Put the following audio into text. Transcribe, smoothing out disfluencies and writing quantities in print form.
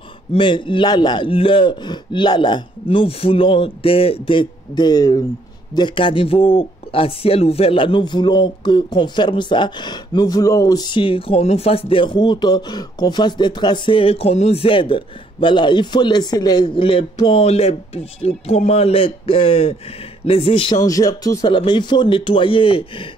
Mais là, nous voulons des caniveaux à ciel ouvert. Là, nous voulons qu'on ferme ça. Nous voulons aussi qu'on nous fasse des routes, qu'on fasse des tracés, qu'on nous aide. Voilà, il faut laisser les ponts, les échangeurs, tout ça là. Mais il faut nettoyer.